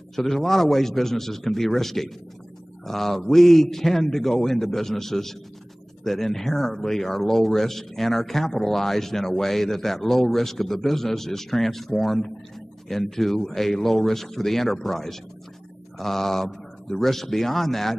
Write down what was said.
So there's a lot of ways businesses can be risky. We tend to go into businesses that inherently are low risk and are capitalized in a way that that low risk of the business is transformed into a low risk for the enterprise. The risk beyond that